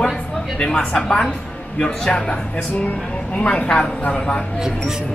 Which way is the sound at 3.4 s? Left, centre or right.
Left.